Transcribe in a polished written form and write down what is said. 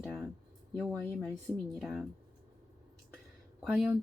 여호와의 말씀이니라. 과연.